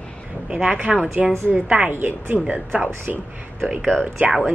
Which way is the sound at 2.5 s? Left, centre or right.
Right.